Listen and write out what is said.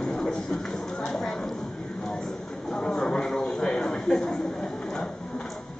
That's our one and only fan.